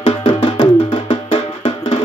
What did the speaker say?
(no speech)